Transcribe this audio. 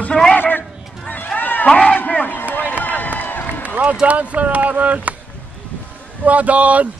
Sir Robert! 5 points! Well done, Sir Robert. Well done.